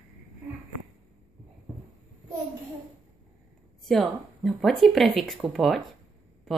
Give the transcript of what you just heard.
Co? No pojď si prefixku, pojď.